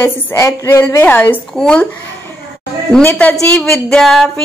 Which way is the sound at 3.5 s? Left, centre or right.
Left.